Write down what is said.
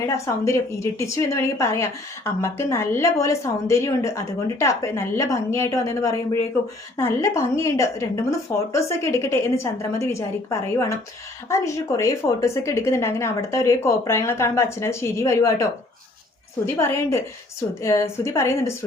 സൗന്ദര്യം ഇരട്ടിച്ചു എന്ന് വേണമെങ്കിൽ പറയാം. അമ്മക്ക് നല്ല പോലെ സൗന്ദര്യമുണ്ട്, അതുകൊണ്ടിട്ടാ നല്ല ഭംഗിയായിട്ട് വന്നെന്ന് പറയുമ്പോഴേക്കും നല്ല ഭംഗിയുണ്ട്, 2-3 ഫോട്ടോസൊക്കെ എടുക്കട്ടെ എന്ന് ചന്ദ്രമതി പറയുവാണ്. അതിനുശേഷം കുറേ ഫോട്ടോസൊക്കെ എടുക്കുന്നുണ്ട്. അങ്ങനെ അവിടുത്തെ ഒരേ കോപ്രായങ്ങളെ കാണുമ്പോൾ അച്ഛനത് ശരി വരുവാട്ടോ. ശ്രുതി പറയുന്നുണ്ട്.